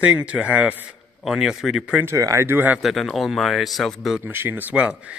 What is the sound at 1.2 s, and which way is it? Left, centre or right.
Speech, centre.